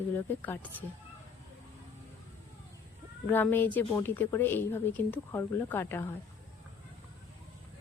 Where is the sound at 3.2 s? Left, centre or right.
Centre.